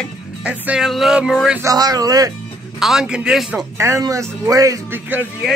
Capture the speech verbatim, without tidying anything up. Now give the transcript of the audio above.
And say I love Marissa Harlett. Unconditional, endless ways, because yeah.